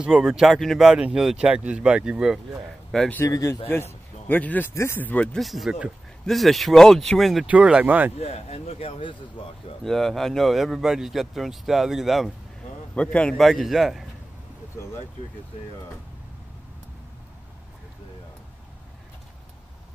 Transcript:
What we're talking about, and he'll attack this bike. He will. Yeah. Right? See, because just look at this. This is a old Schwinn Tour like mine. Yeah, and look how his is locked up. Yeah, I know. Everybody's got their own style. Look at that one. Huh? What kind of bike is that? It's electric. It's a.